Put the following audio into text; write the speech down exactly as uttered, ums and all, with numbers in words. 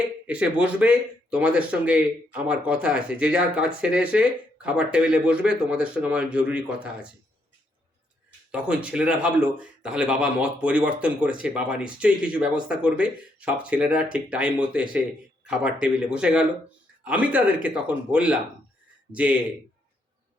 এসে বসবে, তোমাদের সঙ্গে আমার কথা আছে। যে যার কাজ সেরে এসে খাবার টেবিলে বসবে, তোমাদের সঙ্গে আমার জরুরি কথা আছে। তখন ছেলেরা ভাবলো, তাহলে বাবা মত পরিবর্তন করেছে, বাবা নিশ্চয়ই কিছু ব্যবস্থা করবে। সব ছেলেরা ঠিক টাইম মতো এসে খাবার টেবিলে বসে গেল। আমি তাদেরকে তখন বললাম যে।